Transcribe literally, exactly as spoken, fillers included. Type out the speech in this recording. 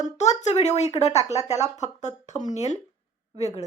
पण तोच व्हिडिओ इकडं टाकला, त्याला फक्त थंबनेल वेगळं.